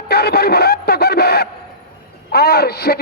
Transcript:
কারবারি বলে হত্যা করবে। আর সেটি।